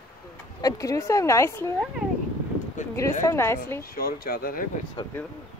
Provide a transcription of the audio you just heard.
It grew so nicely, right? It grew so nicely. Shawl चादर है, कोई सर्दी।